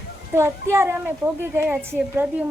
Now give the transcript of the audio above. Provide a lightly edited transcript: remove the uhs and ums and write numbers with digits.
તો અત્યારે અમે પહોંચી ગયા છીએ પ્રદ્યુમન.